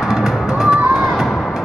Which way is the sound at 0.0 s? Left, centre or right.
Centre.